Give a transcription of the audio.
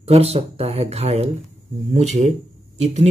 कर सकता है घायल मुझे इतनी।